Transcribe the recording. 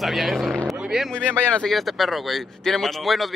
Sabía eso. Muy bien, muy bien, vayan a seguir a este perro, güey. Tiene muchos buenos